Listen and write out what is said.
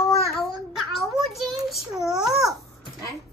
我搞不清楚。来。